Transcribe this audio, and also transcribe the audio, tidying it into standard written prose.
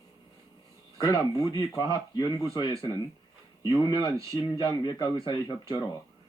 그러나 무디 과학연구소에서는 유명한 심장외과 의사의 협조로